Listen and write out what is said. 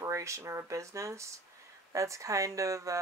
Corporation or a business. That's kind of